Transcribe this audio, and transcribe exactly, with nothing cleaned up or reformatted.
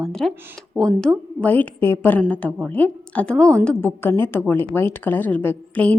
ಅಂದರೆ ಒಂದು ವೈಟ್ ಪೇಪರನ್ನು ತಗೊಳ್ಳಿ ಅಥವಾ ಒಂದು ಬುಕ್ಕನ್ನೇ ತಗೊಳ್ಳಿ. ವೈಟ್ ಕಲರ್ ಇರಬೇಕು, ಪ್ಲೇನ್.